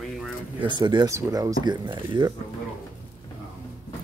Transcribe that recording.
Green room here. Yeah, so that's what I was getting at. Yep. This is a little.